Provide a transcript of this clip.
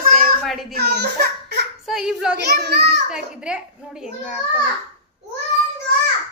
Save ಮಾಡಿದ್ದೀನಿ ಅಂತ. So ಈ ವ್ಲಾಗ್ ಏನಾದರೂ ನಿಮ್ಗೆ ಇಷ್ಟ ಆಗಿದ್ರೆ ನೋಡಿ ಹೆಂಗ ಆಗ್ತದೆ.